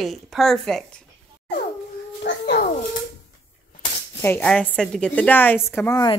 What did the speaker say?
Perfect. Okay, I said to get the dice. Come on.